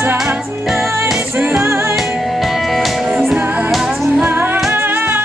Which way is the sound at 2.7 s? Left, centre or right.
Centre.